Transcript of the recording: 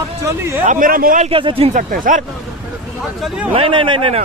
चलिए। आप मेरा मोबाइल कैसे छीन सकते हैं सर? नहीं नहीं नहीं नहीं।